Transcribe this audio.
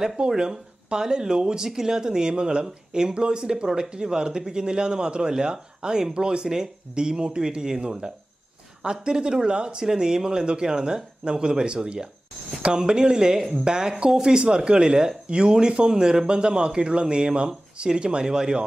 പലപ്പോഴും പല ലോജിക്കില്ലാത്ത നിയമങ്ങളും എംപ്ലോയീസിന്റെ പ്രൊഡക്ടിവിറ്റി വർദ്ധിപ്പിക്കുന്നില്ല എന്ന് മാത്രമല്ല, ആ എംപ്ലോയീസിനെ ഡീമോട്ടിവേറ്റ് ചെയ്യുന്നുണ്ട്. അത്തരത്തിലുള്ള ചില നിയമങ്ങൾ എന്തൊക്കെയാണെന്ന് നമുക്കൊന്ന് പരിശോധിക്കാം. കമ്പനികളിലെ ബാക്ക് ഓഫീസ് വർക്കുകളിൽ യൂണിഫോം നിർബന്ധമാക്കിയിട്ടുള്ള നിയമം ശരിക്കും അനിവാര്യമാണ്.